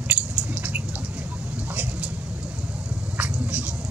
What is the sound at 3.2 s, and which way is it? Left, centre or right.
Drip, right.